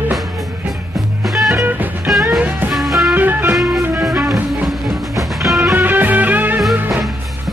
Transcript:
(no speech)